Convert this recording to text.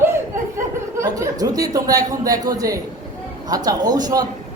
ওকে, যদি তোমরা এখন দেখো যে আচ্ছা ঔষধ।